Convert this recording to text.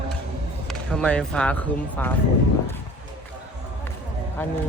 ทำไมฟ้าครึ้มฟ้าฝนมา อันนี้